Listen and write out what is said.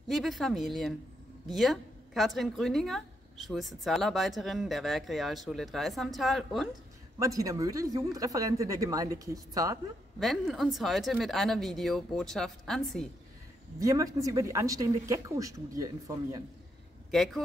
Liebe Familien, wir, Katrin Grüninger, Schulsozialarbeiterin der Werkrealschule Dreisamtal und Martina Mödel, Jugendreferentin der Gemeinde Kirchzarten, wenden uns heute mit einer Videobotschaft an Sie. Wir möchten Sie über die anstehende GECKO-Studie informieren. GECKO